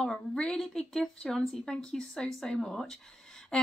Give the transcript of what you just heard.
A really big gift, honestly. Thank you so, so much.